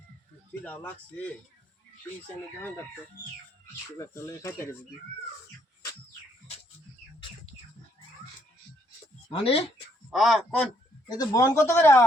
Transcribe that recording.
খিদা লাগছে, চিকিৎসা নিতে হয় ডাক্তার, ডাক্তার লয়ে খাইতে গেছি। মানে কোন এই যে বন কত করে?